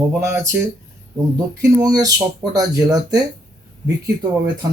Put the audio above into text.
সম্ভাবনা আছে এবং দক্ষিণবঙ্গের সবকটা জেলাতে বিক্ষিপ্তভাবে।